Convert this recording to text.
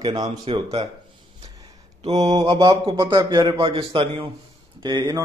के नाम से होता है। तो अब आपको पता है प्यारे पाकिस्तानियों कि इन्होंने।